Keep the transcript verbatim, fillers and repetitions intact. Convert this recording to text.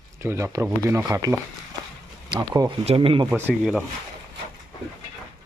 જોજો, પ્રભુજીનો ખાટલો આખો જમીનમાં ફસી ગયેલો.